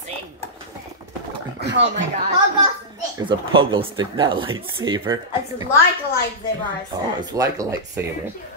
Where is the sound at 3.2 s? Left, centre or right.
Centre.